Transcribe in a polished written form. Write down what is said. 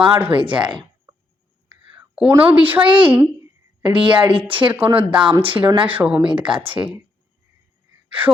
হয়ে যায়। কোনো বিষয়েই রিয়ার ইচ্ছের কোনো দাম ছিল না সোহমের কাছে।